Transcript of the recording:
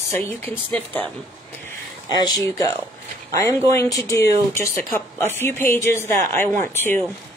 So you can snip them as you go. I am going to do just a few pages that I want to.